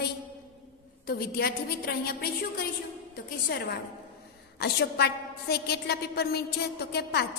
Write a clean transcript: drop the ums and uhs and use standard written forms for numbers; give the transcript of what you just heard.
તો વિદ્યાર્થી મિત્રો, અહીં આપણે શું કરીશું? તો કે સરવાળો. અશોક પાસે કેટલા પીપરમિન્ટ છે? તો કે 5.